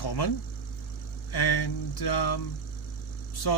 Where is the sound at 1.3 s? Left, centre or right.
Left.